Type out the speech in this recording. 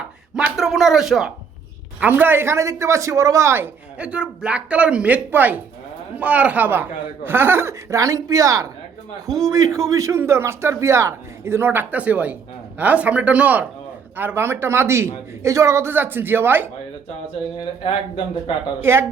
মাত্র 1500। আমরা এখানে দেখতে পাচ্ছি বড় ভাই একজন ব্ল্যাক কালার মেঘ পাই, মার হাবা, রানিং পিয়ার, খুবই খুবই সুন্দর মাস্টার পিয়ার। এই যে নর ডাকতেছে ভাই, হ্যাঁ, সামনেটা নর আর বামেরটা মাদি। এই জোড়া কত যাচ্ছেন জিয়া ভাই? ভাই, এটা চাওয়া চাই না, এটা একদম থাকবে 1800।